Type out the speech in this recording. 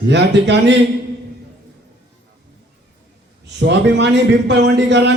या ठिकाणी स्वाभिमानी पिंपळवंडीकरांनी.